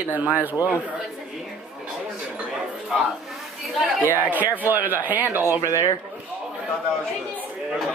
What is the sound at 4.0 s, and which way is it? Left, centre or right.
Speech, right.